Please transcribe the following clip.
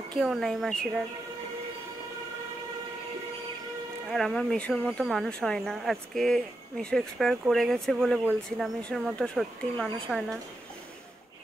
কেউ নাই মাসির আর। আর আমার মেশোর মতো মানুষ হয় না। আজকে মেশো এক্সপায়ার করে গেছে বলে বলছিলাম, মেশোর মতো সত্যিই মানুষ হয় না।